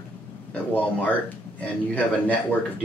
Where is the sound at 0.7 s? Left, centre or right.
Left.